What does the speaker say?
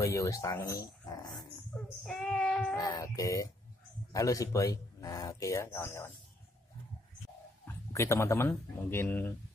Ya wis tangi. Nah, oke. Halo si Boy. Nah, oke ya kawan-kawan. Oke teman-teman, mungkin.